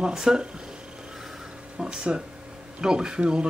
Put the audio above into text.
That's it. That's it. Don't be fooled.